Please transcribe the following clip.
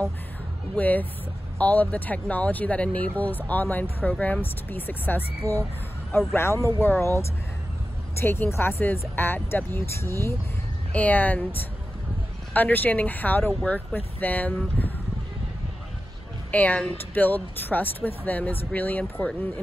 With all of the technology that enables online programs to be successful around the world, taking classes at WT and understanding how to work with them and build trust with them is really important.